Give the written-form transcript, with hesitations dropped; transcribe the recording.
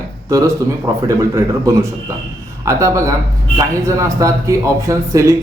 तरच तुम्ही profitable trader बनू शकता. आता बघा, काही जण असतात की ऑप्शन सेलिंग.